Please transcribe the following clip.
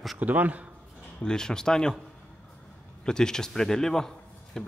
Poškodovan, v odličnem stanju, platišče spredaj levo.